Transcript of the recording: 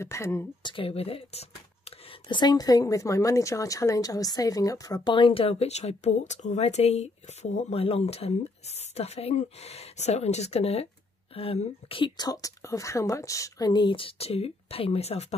The pen to go with it. The same thing with my money jar challenge. I was saving up for a binder, which I bought already for my long-term stuffing. So I'm just going to keep tot of how much I need to pay myself back.